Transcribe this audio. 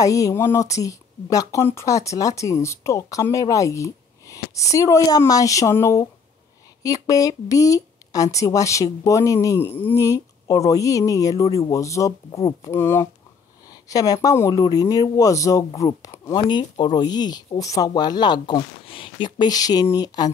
Yìí wọ́n náà ti gba contract láti install camera yìí sí Royal Mansion o. Wípé bí àǹtí wa ṣe gbọ́ ní ọ̀rọ̀ yìí nìyẹn lórí WhatsApp group wọn. Ṣẹ̀mẹ̀pá àwọn olórí ní WhatsApp group, wọ́n ní ọ̀rọ̀ yìí ó fa wàhálà gan. Wípé ṣe ni.